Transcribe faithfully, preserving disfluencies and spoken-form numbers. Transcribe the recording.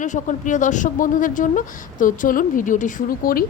সকল প্রিয় দর্শক বন্ধুদের জন্য। তো চলুন ভিডিওটি শুরু করি।